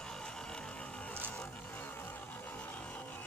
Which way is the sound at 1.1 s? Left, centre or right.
Left.